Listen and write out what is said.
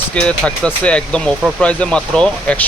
আজকে থাকতেছে একদম অফার প্রাইসে মাত্র 100।